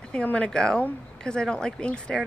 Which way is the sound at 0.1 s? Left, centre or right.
Left.